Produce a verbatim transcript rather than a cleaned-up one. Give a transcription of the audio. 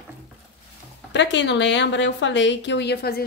Pra quem não lembra, eu falei que eu ia fazer